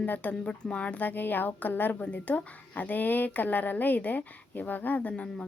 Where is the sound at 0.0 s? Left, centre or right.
Left.